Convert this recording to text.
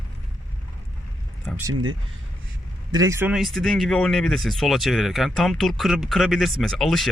Tamam, şimdi direksiyonu istediğin gibi oynayabilirsin sola çevirerek. Yani tam tur kırabilirsin mesela. Alış.